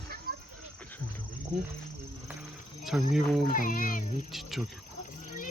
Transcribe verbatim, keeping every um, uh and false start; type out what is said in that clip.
이렇게 생겼고, 장미공원 방향이 뒤쪽이고.